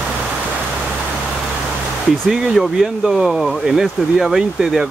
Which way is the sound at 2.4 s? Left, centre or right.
Centre.